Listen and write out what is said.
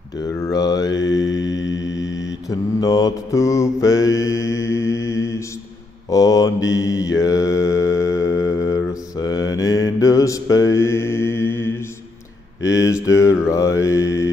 The right not to waste on the earth and in the space is the right.